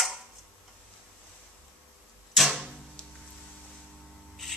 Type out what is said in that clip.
(no speech)